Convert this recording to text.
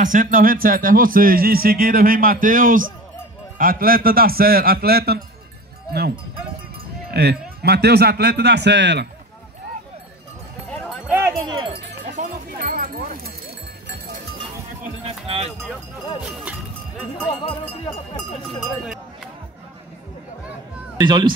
197, é vocês. Em seguida vem Matheus, atleta da Sela. Atleta. Não. É. Matheus, atleta da Sela. É, Daniel. É só no final agora. Olha o